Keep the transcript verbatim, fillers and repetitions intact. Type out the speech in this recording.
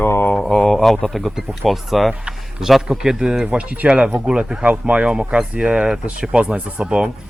O, o auta tego typu w Polsce. Rzadko kiedy właściciele w ogóle tych aut mają okazję też się poznać ze sobą.